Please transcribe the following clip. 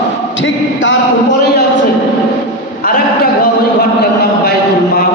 ঠিক তার উপরেই আছে আরেকটা ঘর, ওই ঘরটার নাম বাইতুল।